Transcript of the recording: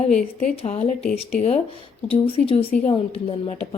వేస్తే చాలా టేస్టీగా జ్యూసీ జ్యూసీగా ఉంటుందన్నమాట.